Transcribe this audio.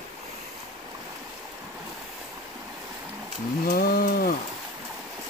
Moo.